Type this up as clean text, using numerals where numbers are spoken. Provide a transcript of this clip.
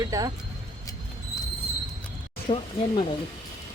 So ಏನು ಮಾಡೋದು?